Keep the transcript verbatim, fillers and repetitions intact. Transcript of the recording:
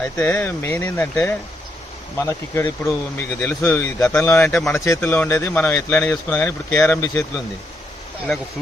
అయితే మెయిన్ ఏంటంటే మనకి ఇక్కడ ఇప్పుడు మీకు తెలుసు, ఈ గతంలో అంటే మన చేతుల్లో ఉండేది, మనం ఎట్లయినా చేసుకున్నాం. కానీ ఇప్పుడు కేఆర్ఎంబి చేతిలో ఉంది. ఇలా.